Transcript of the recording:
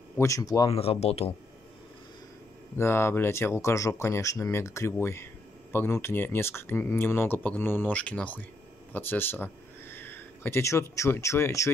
Очень плавно работал. Да, блять, я рукожоп, конечно, мега кривой. Погнул-то немного погнул ножки нахуй процессора. Хотя чё.